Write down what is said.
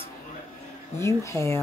You have.